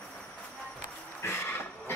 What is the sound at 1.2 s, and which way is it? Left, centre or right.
Train, left.